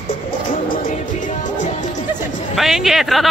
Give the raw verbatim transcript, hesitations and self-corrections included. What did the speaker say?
Vai indietro.